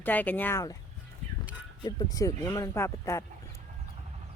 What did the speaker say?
ใจกันยาวเลย เป็นปึกสึกยังมันพาไปตัด